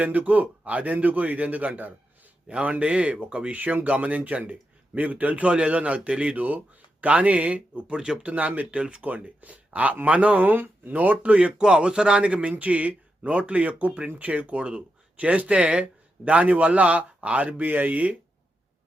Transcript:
ఎందుకు, అదెందుకు, ఇదెందుకు అంటారు. ఏమండి, ఒక విషయం గమనించండి. మీకు తెలుసో లేదో నాకు తెలీదు, కానీ ఇప్పుడు చెప్తున్నా, మీరు తెలుసుకోండి. మనం నోట్లు ఎక్కువ అవసరానికి మించి నోట్లు ఎక్కువ ప్రింట్ చేయకూడదు. చేస్తే దానివల్ల ఆర్బీఐ.